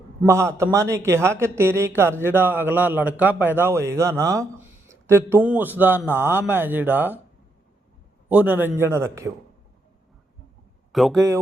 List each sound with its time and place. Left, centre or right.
0.2 s a man's voice: centre
8.3 s a man's voice: centre
10.9 s speech: centre